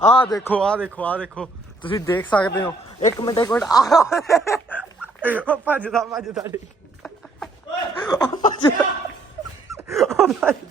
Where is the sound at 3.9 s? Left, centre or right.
Centre.